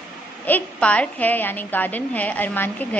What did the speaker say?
एक पार्क है यानी गार्डन है अरमान के घर।